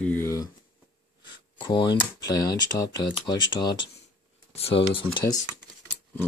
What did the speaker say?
Für Coin, Player 1 Start, Player 2 Start, Service und Test.